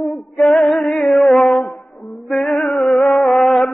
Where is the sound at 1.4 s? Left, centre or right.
Left.